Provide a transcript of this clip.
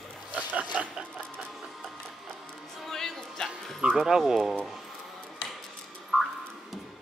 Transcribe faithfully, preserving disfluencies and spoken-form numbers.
스물일곱 잔. 이거라고.